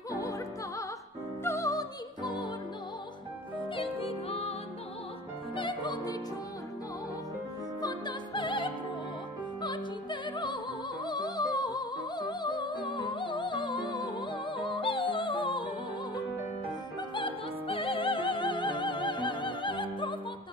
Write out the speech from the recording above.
Porta, non intorno, il tiranno e notte e giorno, fatta spettro agiterò. Fatta spettro, fatta.